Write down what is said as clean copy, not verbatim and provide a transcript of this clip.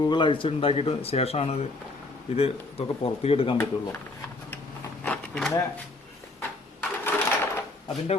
അഴിച്ചുണ്ടാക്കിയിട്ട് ശേഷമാണ് ഇതൊക്കെ പുറത്തേക്ക് എടുക്കാൻ പറ്റുള്ളൂ. പിന്നെ അതിന്റെ